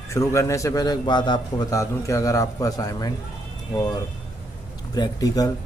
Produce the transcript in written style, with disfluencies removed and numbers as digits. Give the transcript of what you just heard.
शुरू करने से पहले एक बात आपको बता दूं कि अगर आपको असाइनमेंट और प्रैक्टिकल।